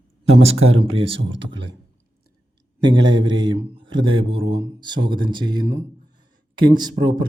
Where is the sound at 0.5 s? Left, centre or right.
Right.